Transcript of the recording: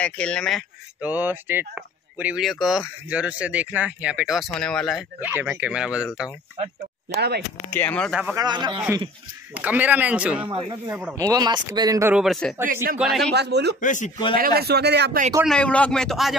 खेलने में। तो स्टेट पूरी वीडियो को जरूर से देखना। यहाँ पे टॉस होने वाला है। ओके, मैं कैमरा बदलता हूँ। लाला भाई कैमरा था पकड़वाना। कैमरामैन છું હું, માસ્ક પહેરીને ભરવું પડશે। बस बोलूं। हेलो गाइस, स्वागत है आपका एक और नए व्लॉग में। तो आज।